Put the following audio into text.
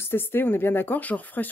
Tester, on est bien d'accord, je referai.